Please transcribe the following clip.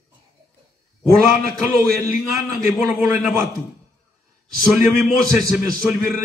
Vola na Kalou e ligana qai volavola ena vatu. Solia vei Mosese me soli vei ira na